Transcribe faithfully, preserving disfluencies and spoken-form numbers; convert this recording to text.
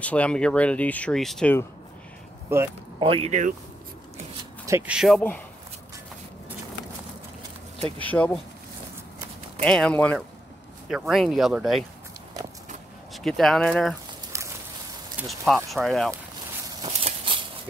I'm gonna get rid of these trees too. But all you do, take a shovel, take a shovel, and when it, it rained the other day, just get down in there, it just pops right out.